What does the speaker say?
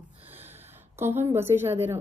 Conforme vocês já deram.